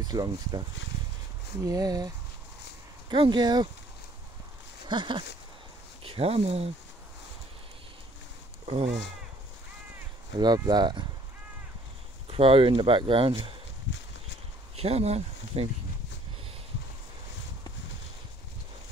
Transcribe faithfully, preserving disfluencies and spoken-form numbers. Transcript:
This long stuff. Yeah. Come on, girl. Come on. Oh, I love that. Crow in the background. Come on. I think.